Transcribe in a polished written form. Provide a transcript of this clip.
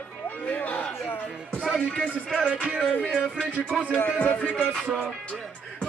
Sabe que esses caras aqui na minha frente com certeza fica só.